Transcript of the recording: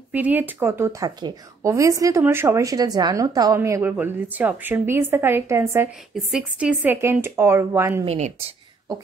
Period কত থাকে? Obviously তোমরা সবাই সেটা জানো, তাও আমি একবার বলে দিচ্ছি। Option B is the correct answer, is 60 second or 1 minute.